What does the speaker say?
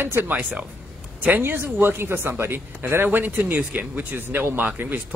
Myself. 10 years of working for somebody, and then I went into NuSkin, which is network marketing, which is